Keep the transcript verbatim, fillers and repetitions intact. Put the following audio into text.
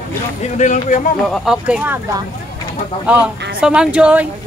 Hindi lang kuya, ma'am. Oh, okay. Oh, so Ma'am Joy,